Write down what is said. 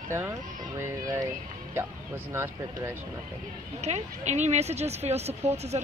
Down where they, yeah, it was a nice preparation, I think. Okay. Any messages for your supporters at